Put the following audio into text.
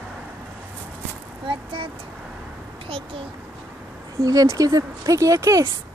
What that piggy? Are you going to give the piggy a kiss?